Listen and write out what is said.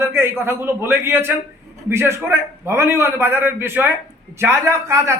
এই কথাগুলো বলে গিয়েছেন। বিশেষ করে ভবানীগঞ্জ বাজারের বিষয়ে যা যা কাজ আছে।